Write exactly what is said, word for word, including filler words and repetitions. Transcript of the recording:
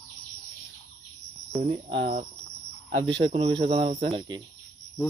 আর আর বিষয় কোনো বিষয় জানার আছে আর কি?